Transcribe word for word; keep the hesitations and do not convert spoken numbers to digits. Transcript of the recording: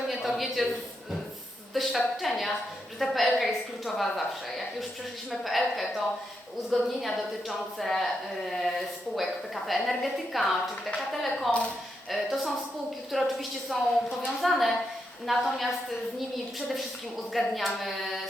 Pewnie to wiecie z, z doświadczenia, że ta P L K jest kluczowa zawsze. Jak już przeszliśmy P L K, to uzgodnienia dotyczące y, spółek P K P Energetyka czy T H Telekom, y, to są spółki, które oczywiście są powiązane, natomiast z nimi przede wszystkim uzgadniamy